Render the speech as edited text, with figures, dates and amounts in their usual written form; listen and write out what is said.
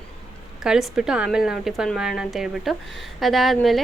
ಕಳಿಸ್ಬಿಟ್ಟು ಆಮೇಲೆ ನಾವು ಟಿಫನ್ ಮಾಡೋಣ ಅಂತ ಹೇಳ್ಬಿಟ್ಟು ಅದಾದಮೇಲೆ.